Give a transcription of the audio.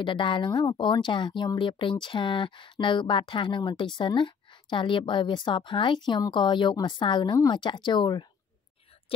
ដដែលហ្នឹងណាបងប្អូន។ ចាខ្ញុំលាបប្រេងឆានៅបាតថាសនឹងបន្តិចសិនណា។ ចាលាបឲ្យវាសព្វហើយ ខ្ញុំក៏យកម្សៅហ្នឹងមកចាក់ចូល។